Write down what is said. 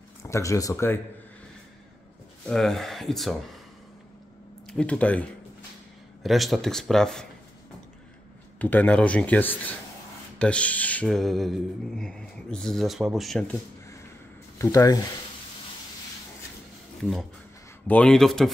Także jest ok. I co? I tutaj reszta tych spraw. Tutaj narożnik jest też za słabo ścięty. Tutaj. No. Bo oni idą w tym.